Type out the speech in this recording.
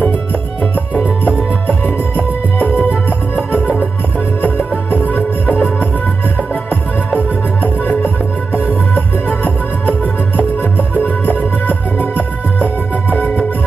(no speech)